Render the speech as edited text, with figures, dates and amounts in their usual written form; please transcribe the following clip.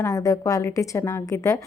ಚೆನ್ನಾಗಿದೆ, ಕ್ವಾಲಿಟಿ ಚೆನ್ನಾಗಿದೆ.